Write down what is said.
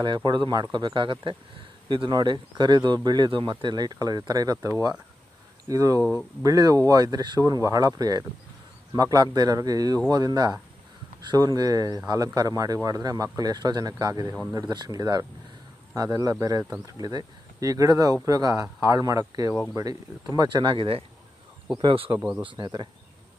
ಪಡೆದು ಮಾಡ್ಕೋಬೇಕಾಗತ್ತೆ. ಇದು ನೋಡಿ, ಕರಿದು, ಬಿಳಿದು ಮತ್ತು ಲೈಟ್ ಕಲರ್ ಈ ಥರ ಇರುತ್ತೆ ಹೂವು. ಇದು ಬಿಳಿದು ಹೂವು ಇದ್ದರೆ ಶಿವನಿಗೆ ಬಹಳ ಪ್ರಿಯ. ಇದು ಮಕ್ಕಳಾಗದೇ ಇರೋರಿಗೆ ಈ ಹೂವದಿಂದ ಶಿವನಿಗೆ ಅಲಂಕಾರ ಮಾಡಿದ್ರೆ ಮಕ್ಕಳು ಎಷ್ಟೋ ಜನಕ್ಕೆ ಆಗಿದೆ, ಒಂದು ನಿದರ್ಶನಗಳಿದ್ದಾವೆ. ಅದೆಲ್ಲ ಬೇರೆ ತಂತ್ರಗಳಿದೆ. ಈ ಗಿಡದ ಉಪಯೋಗ ಹಾಳು ಮಾಡೋಕ್ಕೆ ಹೋಗಬೇಡಿ, ತುಂಬ ಚೆನ್ನಾಗಿದೆ, ಉಪಯೋಗಿಸ್ಕೋಬೋದು ಸ್ನೇಹಿತರೆ.